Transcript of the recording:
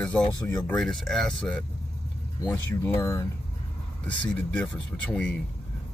Is also your greatest asset once you learn to see the difference between